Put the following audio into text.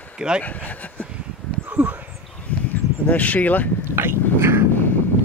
G'day. And there's Sheila. Hey.